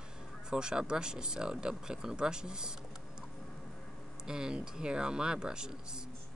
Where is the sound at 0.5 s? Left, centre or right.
Centre.